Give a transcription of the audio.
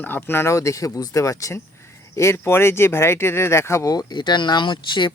আপনারাও দেখে বুঝতে পারছেন। এরপরে যে ভ্যারাইটিটা দেখাবো এটার নাম হচ্ছে